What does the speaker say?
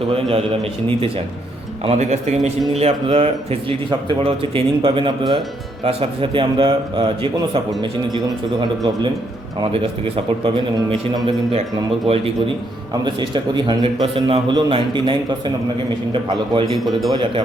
পারেন যারা যারা মেশিন নিতে চান। আমাদের কাছ থেকে মেশিন নিলে আপনারা ফেসিলিটি সবচেয়ে বড় হচ্ছে ট্রেনিং পাবেন আপনারা। তার সাথে সাথে আমরা যে কোনো সাপোর্ট, মেশিনের যে কোনো ছোটোখাটো প্রবলেম আমাদের কাছ থেকে সাপোর্ট পাবেন। এবং মেশিন আমরা কিন্তু এক নম্বর কোয়ালিটি করি। আমরা চেষ্টা করি 100% না হলেও 99% আপনাকে মেশিনটা ভালো কোয়ালিটির করে দেওয়া, যাতে।